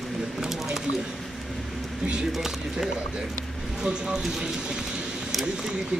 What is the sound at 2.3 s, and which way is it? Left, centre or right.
Speech, centre.